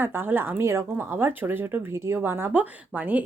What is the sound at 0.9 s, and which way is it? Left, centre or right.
Speech, right.